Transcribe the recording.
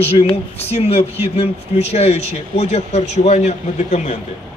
Режиму всім необхідним, включаючи одяг, харчування, медикаменти.